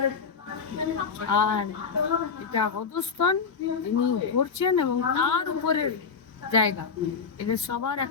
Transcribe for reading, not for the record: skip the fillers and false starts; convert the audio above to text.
আর এটা অধস্তন যিনি করছেন এবং তার উপরের জায়গা, এদের সবার।